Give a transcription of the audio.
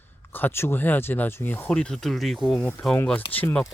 갖추고 해야지 나중에 허리 두들리고 뭐 병원 가서 침 맞고.